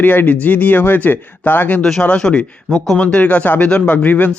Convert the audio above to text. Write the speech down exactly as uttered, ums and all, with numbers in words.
ID G দিয়ে হয়েছে, তারা কিন্তু সরাসরি মুখ্যমন্ত্রীর কাছে আবেদন বা গ্রিভেন্স।